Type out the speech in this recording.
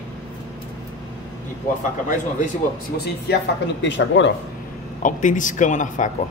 Limpou a faca mais uma vez. Se você enfiar a faca no peixe agora, ó, olha o que tem de escama na faca, ó.